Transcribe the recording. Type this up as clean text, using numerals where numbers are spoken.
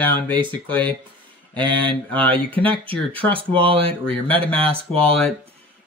Down basically, and you connect your Trust Wallet or your MetaMask wallet.